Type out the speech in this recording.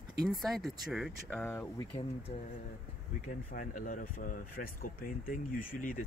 Inside the church, we can find a lot of fresco painting. Usually the